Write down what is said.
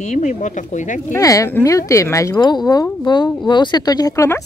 E bota coisa aqui. É, meu Deus, mas vou ao setor de reclamação.